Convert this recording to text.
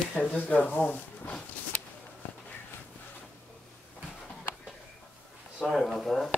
I just got home. Sorry about that.